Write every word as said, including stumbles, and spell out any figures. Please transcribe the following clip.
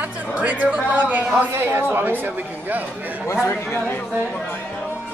After the kids' football game. Oh yeah, yeah, that's why we said we can go. When's Ricky gonna be?